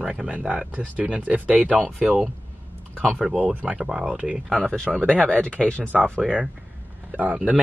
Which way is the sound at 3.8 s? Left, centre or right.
Centre.